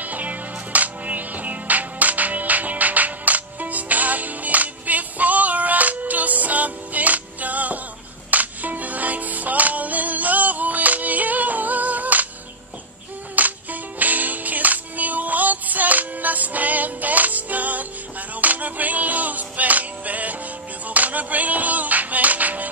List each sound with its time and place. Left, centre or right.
0.0 s music: right
13.4 s music: right